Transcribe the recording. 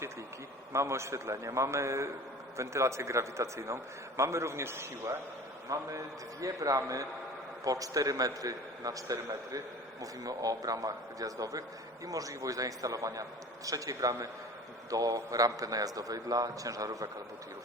Świetliki, mamy oświetlenie, mamy wentylację grawitacyjną, mamy również siłę, mamy dwie bramy po 4 metry na 4 metry, mówimy o bramach wjazdowych i możliwość zainstalowania trzeciej bramy do rampy najazdowej dla ciężarówek albo tirów.